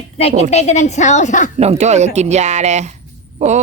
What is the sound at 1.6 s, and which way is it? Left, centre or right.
Speech, right.